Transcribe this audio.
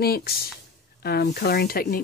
Coloring techniques.